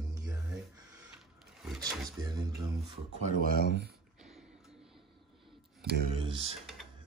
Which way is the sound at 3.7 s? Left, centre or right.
Right.